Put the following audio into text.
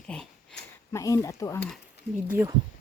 Kay ma-end ato ang video.